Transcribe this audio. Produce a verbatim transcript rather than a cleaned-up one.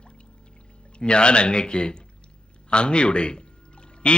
ഞാൻ അങ്ങയ്ക്ക് അങ്ങയുടെ.